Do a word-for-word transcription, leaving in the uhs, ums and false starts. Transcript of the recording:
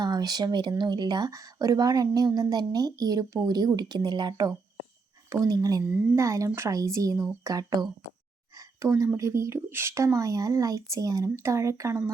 ആവശ്യം വരുന്നുമില്ല. ഒരുപാട് എണ്ണയൊന്നും തന്നെ ഈ ഒരു പൂരി കുടിക്കുന്നില്ല കേട്ടോ. അപ്പോൾ നിങ്ങൾ എന്തായാലും ട്രൈ ചെയ്ത് നോക്കുക കേട്ടോ. അപ്പോൾ നമ്മുടെ വീഡിയോ ഇഷ്ടമായാൽ ലൈക്ക് ചെയ്യാനും താഴെ കാണുന്ന.